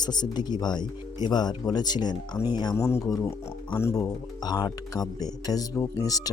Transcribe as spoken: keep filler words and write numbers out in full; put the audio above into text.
সিদ্দিকী ভাই এবার বলেছিলেন, আমি এমন গরু আনবো হাট কাঁপবে। Facebook, Insta.